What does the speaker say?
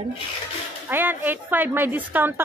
Ayan, 8.5. May discount pa.